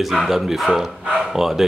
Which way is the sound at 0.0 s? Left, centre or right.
Centre.